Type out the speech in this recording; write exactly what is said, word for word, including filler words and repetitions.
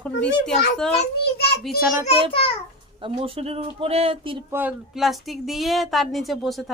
এখন বৃষ্টি আসতো, বিছানাতে মসুরির উপরে তিরপল প্লাস্টিক দিয়ে তার নিচে বসে।